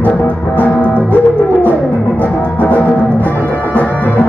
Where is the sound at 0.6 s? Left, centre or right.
Left.